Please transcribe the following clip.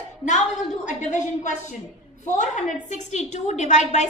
Now we will do a division question. 462 divided by